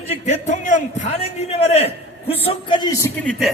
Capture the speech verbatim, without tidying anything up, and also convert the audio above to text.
현직 대통령 탄핵 미명 아래 구속까지 시킨 이때.